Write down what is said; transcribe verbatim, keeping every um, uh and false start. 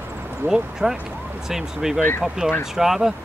Walk track. It seems to be very popular on Strava.